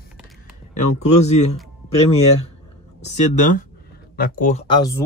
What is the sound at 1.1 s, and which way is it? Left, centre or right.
Speech, centre.